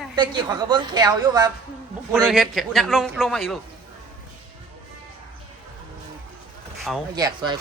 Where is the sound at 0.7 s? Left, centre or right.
Centre.